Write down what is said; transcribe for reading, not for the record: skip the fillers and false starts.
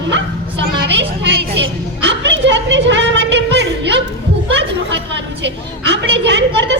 સમાવેશ થાય છે. આપણી જાતને જાણવા માટે પણ યોગ ખૂબ જ મહત્વનું છે. આપણે ધ્યાન કરતા.